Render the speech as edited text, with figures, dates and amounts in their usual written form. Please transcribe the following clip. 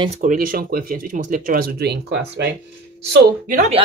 Correlation coefficient, which most lecturers will do in class, right? So you now be